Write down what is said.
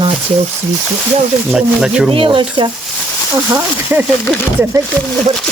Нація у світі. Я вже в цьому Натюрморт. убідилася. Ага, дивіться, натюрморт.